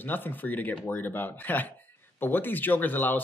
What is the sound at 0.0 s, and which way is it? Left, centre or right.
A man's voice, left.